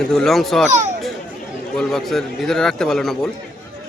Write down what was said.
কিন্তু long shot, গোল বক্সের ভিতরে রাখতে পারলো না বল।